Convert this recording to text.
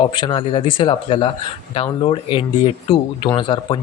Option आलेला दिसेल आपल्याला, डाउनलोड NDA 2 2025.